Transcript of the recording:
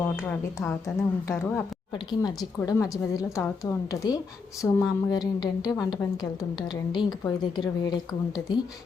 Water అవి తాగుతూనే ఉంటారు. అప్పటికి మజ్జిగ కూడా మధ్య మధ్యలో తాగుతూ ఉంటుంది. సో మా అమ్మగారు ఏంటంటే వంట పనికి వెళ్తుంటారండి. ఇంక పొయ్యి దగ్గర వేడి ఎక్కువ ఉంటుంది.